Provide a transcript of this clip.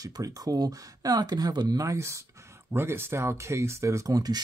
Pretty cool. Now I can have a nice rugged style case that is going to